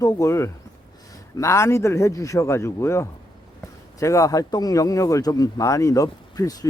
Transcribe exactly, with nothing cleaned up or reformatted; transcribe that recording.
구독을 많이들 해주셔 가지고요. 제가 활동 영역을 좀 많이 넓힐 수.